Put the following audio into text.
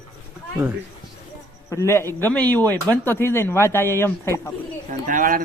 એટલે ગમે એ હોય, બંધ તો થઈ જાય ને વાત આયા એમ થાય આપણે. ધંધાવાળાને.